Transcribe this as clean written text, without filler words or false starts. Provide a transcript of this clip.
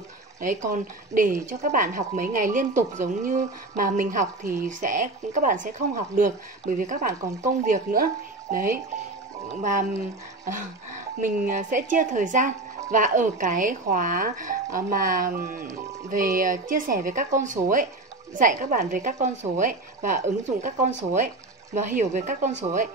Đấy, còn để cho các bạn học mấy ngày liên tục giống như mà mình học thì các bạn sẽ không học được, bởi vì các bạn còn công việc nữa. Đấy, và mình sẽ chia thời gian. Và ở cái khóa mà về chia sẻ về các con số ấy, dạy các bạn về các con số ấy và ứng dụng các con số ấy và hiểu về các con số ấy.